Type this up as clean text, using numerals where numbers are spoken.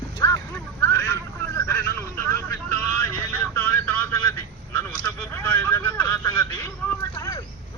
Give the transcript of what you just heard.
సరే, నన్ను ఉత్తపోపిస్తావా ఏం చేస్తావా అనే తర్వాత సంగతి. నన్ను ఉత్తపోపిస్తావా ఏం చేస్తావా తర్వాత సంగతి.